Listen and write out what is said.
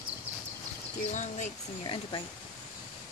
With your long legs and your underbite.